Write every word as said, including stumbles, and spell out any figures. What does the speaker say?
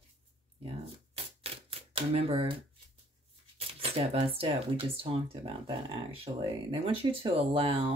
Yeah. Remember, step by step, we just talked about that actually. They want you to allow.